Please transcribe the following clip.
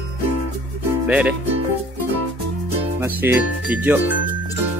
Deh. Masih hijau.